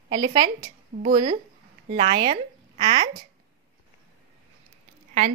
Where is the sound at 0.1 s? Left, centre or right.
Centre.